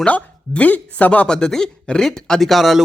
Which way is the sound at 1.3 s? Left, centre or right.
Centre.